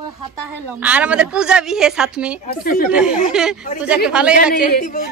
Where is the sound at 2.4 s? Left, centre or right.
Left.